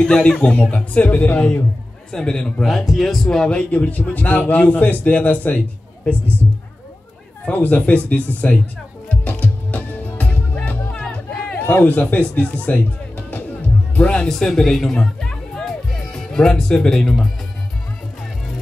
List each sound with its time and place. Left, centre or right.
0.0 s a man's voice: centre
2.0 s a man's voice: centre
2.6 s a man's voice: centre; by 5.6 s left
7.4 s a man's voice: left
9.1 s music: left
14.2 s speech: centre